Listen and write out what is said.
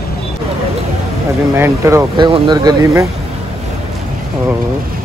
अभी मैं एंटर हो गया अंदर गली में और।